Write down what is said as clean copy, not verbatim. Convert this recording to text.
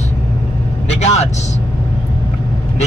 The gods. The